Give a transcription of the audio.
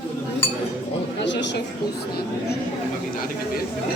Каже, що вкусно.